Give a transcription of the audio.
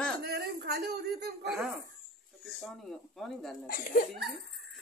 अंधेरे में खा लो तुमको। हाँ, तो फिर पानी पानी डालना।